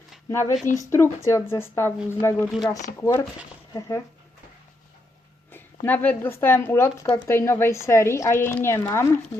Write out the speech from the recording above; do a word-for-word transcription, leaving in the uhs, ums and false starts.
Nawet instrukcję od zestawu z LEGO Jurassic World. Hehe. Nawet dostałem ulotkę od tej nowej serii, a jej nie mam.